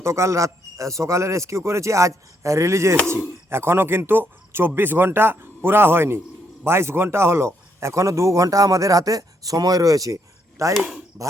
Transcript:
গতকাল রাত সকালে রেস্কিউ করেছি, আজ রিলিজে এসেছি। এখনও কিন্তু 24 ঘন্টা পুরা হয়নি, 22 ঘন্টা হলো, এখনও 2 ঘন্টা আমাদের হাতে সময় রয়েছে। তাই।